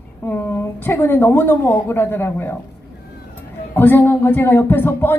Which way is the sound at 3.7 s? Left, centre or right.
Left.